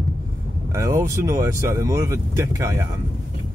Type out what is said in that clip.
And I've also noticed that the more of a dick I am,